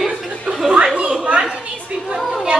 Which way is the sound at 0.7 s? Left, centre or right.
Right.